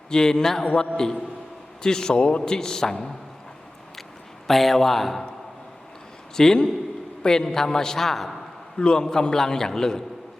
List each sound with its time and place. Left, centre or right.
0.1 s a man's voice: centre
4.4 s a man's voice: centre
6.3 s a man's voice: centre
8.8 s a man's voice: left